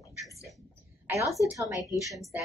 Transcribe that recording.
Interesting. I also tell my patients that